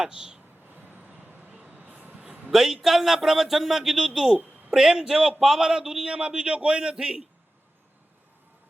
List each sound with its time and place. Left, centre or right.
0.0 s speech: centre
0.7 s vehicle: right
1.5 s vehicle: centre
1.8 s vehicle: right
2.5 s a man's voice: centre